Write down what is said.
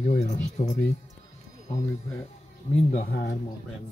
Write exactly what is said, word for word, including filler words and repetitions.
Egy olyan sztori, amiben mind a hárman benne.